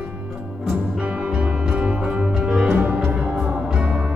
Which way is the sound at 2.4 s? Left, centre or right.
Centre.